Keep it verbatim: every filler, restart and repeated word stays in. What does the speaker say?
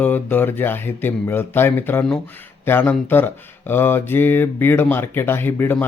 दर जे आहे ते मिळत आहे मित्रांनो. त्यानंतर जे बीड मार्केट आहे, बीड मार्केट.